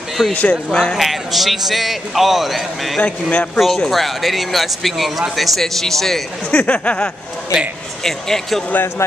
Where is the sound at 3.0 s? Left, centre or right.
Left.